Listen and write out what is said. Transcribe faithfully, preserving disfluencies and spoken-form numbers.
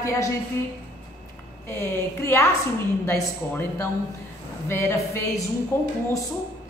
Que a gente é, criasse o hino da escola. Então, Vera fez um concurso.